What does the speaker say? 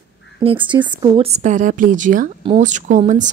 Next is sports paraplegia. Most common